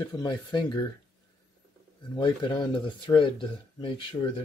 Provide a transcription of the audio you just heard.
Tip of my finger and wipe it onto the thread to make sure that